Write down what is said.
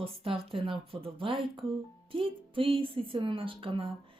Поставте нам вподобайку, підписуйтесь на наш канал.